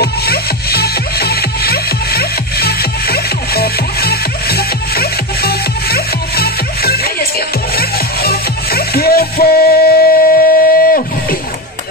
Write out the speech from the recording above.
¡Tiempo!